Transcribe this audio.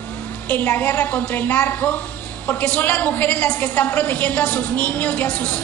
En la guerra contra el narco, porque son las mujeres las que están protegiendo a sus niños y a sus